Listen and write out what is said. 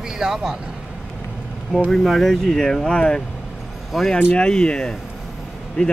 ပြီလားပါလား။ မှော်ဘီမှာလည်းရှိတယ်။ဟောဒီအများကြီးရယ်။